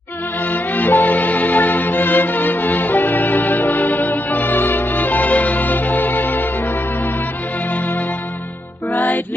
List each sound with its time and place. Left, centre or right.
0.4 s music: left
8.9 s music: left